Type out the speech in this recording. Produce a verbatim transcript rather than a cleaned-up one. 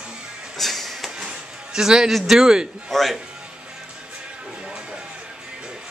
Just, man, just do it. All right.